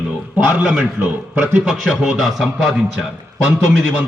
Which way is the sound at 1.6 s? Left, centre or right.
Centre.